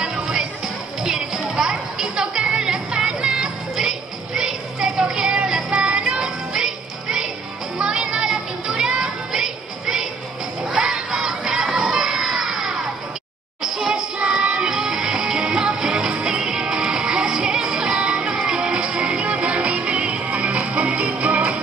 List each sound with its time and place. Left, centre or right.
0.0 s music: centre
10.6 s crowd: centre
13.6 s a sound: centre
14.1 s music: right